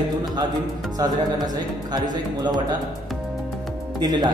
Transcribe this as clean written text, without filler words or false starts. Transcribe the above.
हेतून हा दिन साजरा करण्याचा एक खारीचा एक मोलावाटा दिलेला आहे.